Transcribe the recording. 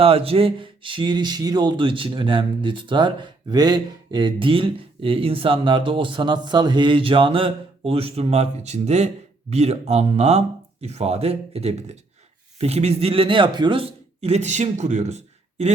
Sadece şiiri şiir olduğu için önemli tutar ve dil insanlarda o sanatsal heyecanı oluşturmak için de bir anlam ifade edebilir. Peki biz dille ne yapıyoruz? İletişim kuruyoruz.